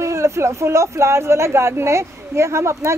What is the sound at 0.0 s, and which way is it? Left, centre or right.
A woman's voice, right.